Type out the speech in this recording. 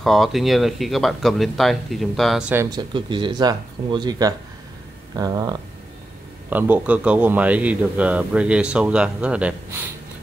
Khó, tuy nhiên là khi các bạn cầm lên tay thì chúng ta xem sẽ cực kỳ dễ dàng, không có gì cả. Đó. Toàn bộ cơ cấu của máy thì được Breguet sâu ra rất là đẹp.